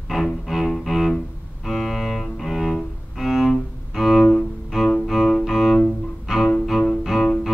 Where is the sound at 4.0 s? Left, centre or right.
Centre.